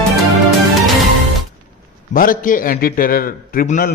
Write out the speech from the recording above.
Bharat के anti terror tribunal.